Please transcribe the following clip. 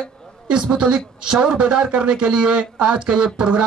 इस मुतलिक शऊर बेदार करने के लिए आज का ये प्रोग्राम।